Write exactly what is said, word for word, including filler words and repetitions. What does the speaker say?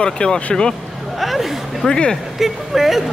Hora que ela chegou? Claro. Por quê? Fiquei com medo.